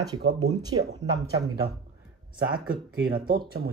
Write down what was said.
Chỉ có 4.500.000 đồng. Giá cực kỳ là tốt cho một.